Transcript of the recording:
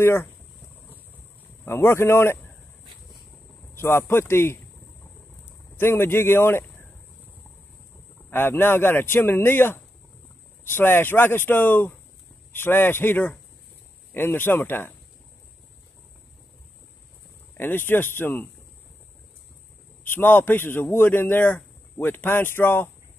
I'm working on it. So I put the thingamajiggy on it. I've now got a chiminea slash rocket stove slash heater in the summertime. And it's just some small pieces of wood in there with pine straw.